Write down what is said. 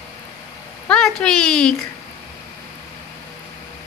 Patrick!